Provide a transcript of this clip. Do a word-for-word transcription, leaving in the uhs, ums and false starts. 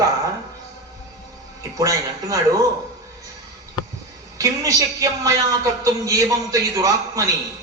ఇప్పుడు ఆయన అంటున్నాడు, కిన్ను శక్యం మయా కర్తుం ఏవం తయి దురాత్మని.